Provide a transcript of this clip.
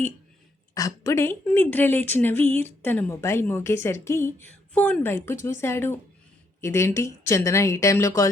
అప్పుడే నిద్రలేచిన వీర్ తన mobile మోగేసరికి phone వైపు చూశాడు. ఇదేంటి చందన ఈ టైంలో కాల్?